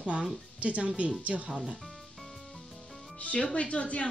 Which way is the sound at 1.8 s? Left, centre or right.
Centre.